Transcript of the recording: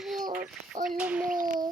Alam mo.